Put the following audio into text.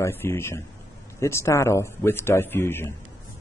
Diffusion. Let's start off with diffusion.